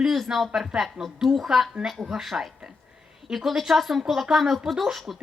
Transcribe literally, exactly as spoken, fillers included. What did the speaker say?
Знав перфектно: духа не угашайте. І коли часом кулаками в подушку.